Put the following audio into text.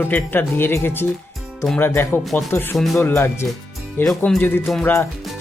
রোটেটটা দিয়ে রেখেছি, তোমরা দেখো কত সুন্দর লাগছে। এরকম যদি তোমরা